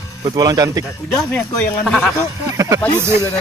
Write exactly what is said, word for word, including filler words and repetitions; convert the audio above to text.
Petualang cantik. Udah nih aku yang ngambil itu. Apa judulnya?